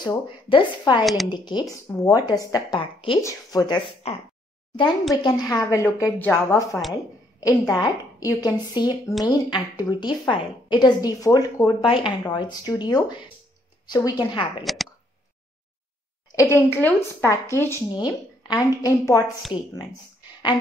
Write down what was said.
So this file indicates what is the package for this app. Then we can have a look at Java file. In that you can see MainActivity file. It is default code by Android Studio. So we can have a look. It includes package name and import statements. And